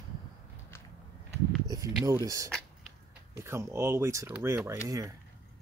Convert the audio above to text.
If you notice, it come all the way to the rear right here.